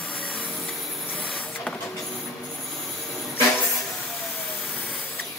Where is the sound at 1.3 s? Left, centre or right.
Centre.